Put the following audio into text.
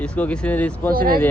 इसको किसी ने रिस्पॉन्स ही नहीं दिया।